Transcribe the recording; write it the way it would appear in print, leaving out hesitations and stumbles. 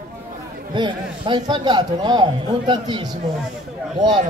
Bene, ma infangato no? Non tantissimo. Buono.